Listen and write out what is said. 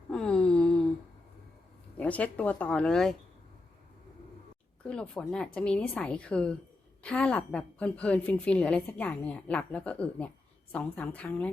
เดี๋ยวเช็ดตัวต่อเลย คือหลบฝนน่ะจะมีนิสัยคือ ถ้าหลับแบบเพลินๆฟินๆหรืออะไรสักอย่างเนี่ย หลับแล้วก็อึเนี่ย2-3 ครั้งแล้ว